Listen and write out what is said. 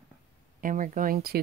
And we're going to